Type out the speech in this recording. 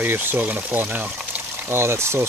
You're so gonna fall now. Oh, that's so